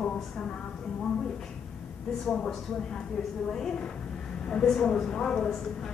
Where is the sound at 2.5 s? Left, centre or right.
Centre.